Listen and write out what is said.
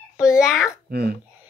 Black.